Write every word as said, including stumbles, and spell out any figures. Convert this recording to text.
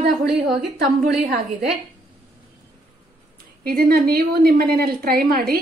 ಹುಳಿ ಹೋಗಿ ತಂಬುಳಿ ಆಗಿದೆ. ಇದನ್ನ ನೀವು ನಿಮ್ಮ ಮನೆಯಲ್ಲಿ ಟ್ರೈ ಮಾಡಿ.